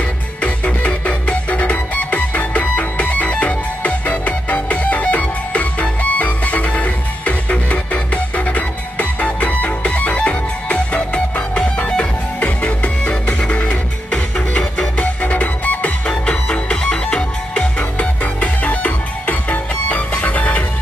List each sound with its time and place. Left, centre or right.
0.4 s music: left
16.1 s music: centre